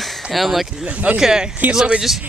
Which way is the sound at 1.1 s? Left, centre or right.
Centre.